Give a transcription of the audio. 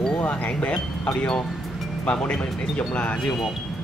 Của hãng BF Audio và model mình đang sử dụng là G1.